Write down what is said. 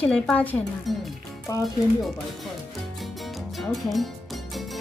起来8千了。嗯，8600块。 OK。